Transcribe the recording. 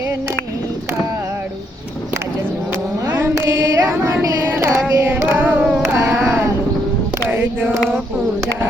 નહીં કાળું. આજનું મંદિર મને લાગે બહુ વાલું, કહી દો પૂજા.